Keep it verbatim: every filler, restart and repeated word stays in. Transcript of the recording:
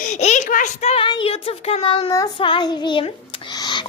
İlk başta ben YouTube kanalının sahibiyim.